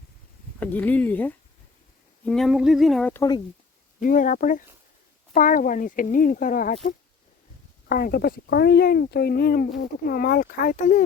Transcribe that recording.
હજી લીલી હે, એને મૂકી દીધી ને. હવે થોડીક જુવાર આપણે પાડવાની છે નીણ કરવા હાટું, કારણ કે પછી કણી જાય ને તો એ નીણ ટૂંકમાં માલ ખાય તો જાય.